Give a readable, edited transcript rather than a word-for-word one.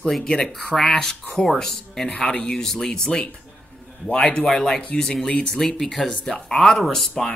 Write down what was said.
Get a crash course in how to use LeadsLeap. Why do I like using LeadsLeap? Because the autoresponder.